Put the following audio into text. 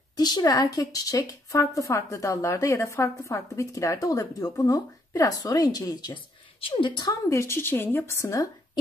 Dişi ve erkek çiçek farklı farklı dallarda ya da farklı farklı bitkilerde olabiliyor. Bunu biraz sonra inceleyeceğiz. Şimdi tam bir çiçeğin yapısını